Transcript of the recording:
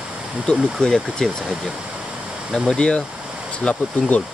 Untuk luka yang kecil sahaja. Nama dia selaput tunggul.